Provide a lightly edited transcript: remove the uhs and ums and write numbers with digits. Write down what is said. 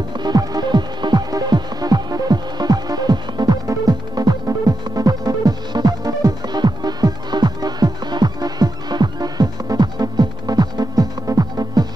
(no speech)